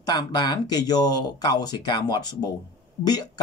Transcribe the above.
តាមដានគេយកកោសិកាមាត់ស្បូនបៀក។